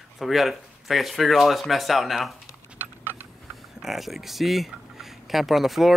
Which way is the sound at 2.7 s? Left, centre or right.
Right.